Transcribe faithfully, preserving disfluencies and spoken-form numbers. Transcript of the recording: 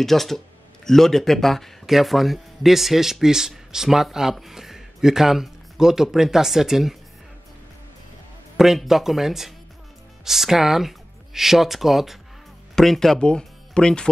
You just load the paper, okay, from this H P Smart app. You can go to printer setting, print document, scan, shortcut, printable, print.